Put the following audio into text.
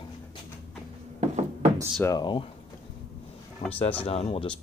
And so once that's done, we'll just